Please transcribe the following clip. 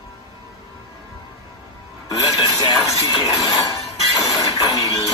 Let the dance begin. Any